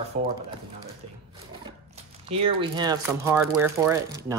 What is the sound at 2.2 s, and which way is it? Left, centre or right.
Speech, centre.